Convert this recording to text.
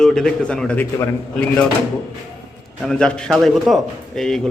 ওইটা দেখতে চান ওইটা দেখতে পারেন, লিঙ্ক দেওয়া থাকবো। কারণ জাস্ট সাজাইবো তো এইগুলো।